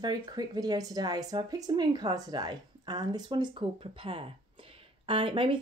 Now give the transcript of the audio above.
Very quick video today. So I picked a Mooncard today, and this one is called Prepare. And it made me